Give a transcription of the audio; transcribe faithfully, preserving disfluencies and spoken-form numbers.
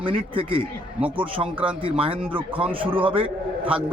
Minute থেকে মকর সংক্রান্তির মাহেন্দ্রক্ষণ শুরু হবে, থাকবে।